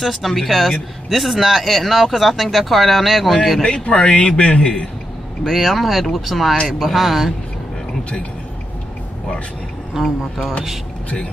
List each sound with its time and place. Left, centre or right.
0.0 s speech: centre
3.6 s a man's voice: left
5.4 s speech: centre
10.0 s speech: centre